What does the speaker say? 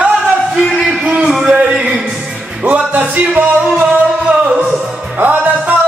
悲しいリフレイン、私はあなた。